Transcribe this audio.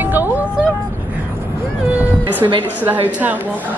So we made it to the hotel.